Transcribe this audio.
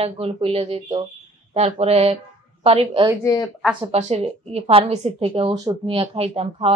গুলো ফুলে যেত। তারপরে ওই যে আশেপাশের ফার্মেসির থেকে ওষুধ নিয়ে খাইতাম, খাওয়ার।